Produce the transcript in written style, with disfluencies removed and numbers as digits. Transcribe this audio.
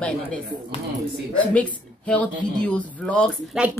And this. She makes health videos, vlogs, like.